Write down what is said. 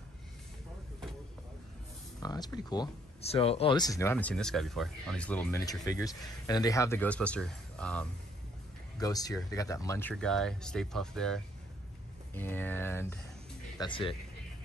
That's pretty cool. So, oh, this is new. I haven't seen this guy before on these little miniature figures. And then they have the Ghostbuster ghost here. They got that Muncher guy, Stay Puft there. And that's it.